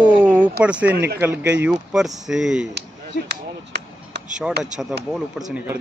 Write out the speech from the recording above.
ऊपर से निकल गई, ऊपर से। शॉट अच्छा था, बॉल ऊपर से निकल।